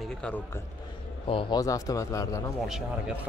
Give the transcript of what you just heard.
Коробка. Hop, hozir avtomatlardan ham olishga harakat.